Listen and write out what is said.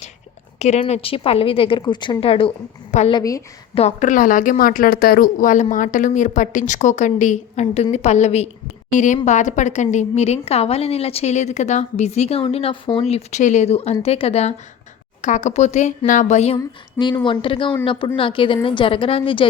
కిరణ్ వచ్చి పల్లవి దగ్గర కూర్చుంటాడు. పల్లవి, డాక్టర్లు అలాగే మాట్లాడతారు, వాళ్ళ మాటలు మీరు పట్టించుకోకండి అంటుంది పల్లవి. మీరేం బాధపడకండి, మీరేం కావాలని ఇలా చేయలేదు కదా, బిజీగా ఉండి నా ఫోన్ లిఫ్ట్ చేయలేదు అంతే కదా. కాకపోతే నా భయం, నేను ఒంటరిగా ఉన్నప్పుడు నాకేదన్నా జరగరాంది.